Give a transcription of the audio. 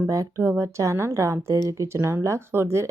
Back to our channel Ram Tej kitchen and blogs 40.